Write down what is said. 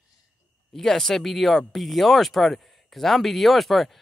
You got to say BDR, BDR's priority, because I'm BDR's priority.